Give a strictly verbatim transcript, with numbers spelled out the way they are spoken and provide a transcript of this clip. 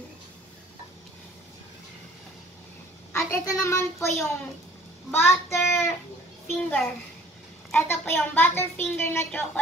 At ito naman po yung Butterfinger. Ito po yung Butterfinger na chocolate.